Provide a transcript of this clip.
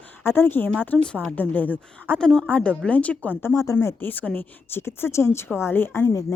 అతనికి ఏమాత్రం స్వార్థం లేదు. అతను ఆ డబ్బులోంచి కొంత మాత్రమే తీసుకుని చికిత్స చేయించుకోవాలి అని నిర్ణయించుకున్నాడు.